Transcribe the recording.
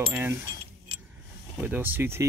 In with those two teeth.